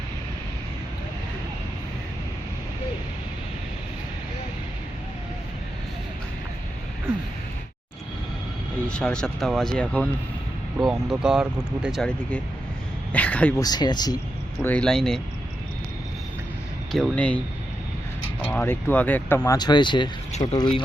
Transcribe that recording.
এই 7:30 বাজে এখন, পুরো অন্ধকার ঘুটঘুটে চারিদিকে, একাই বসে আছি পুরো এই লাইনে, কেউ নেই। আর একটু আগে একটা মাছ হয়েছে, ছোট রুই।